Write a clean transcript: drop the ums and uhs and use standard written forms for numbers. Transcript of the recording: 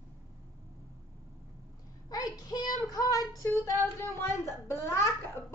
All right, Cam Cod 2001's Black.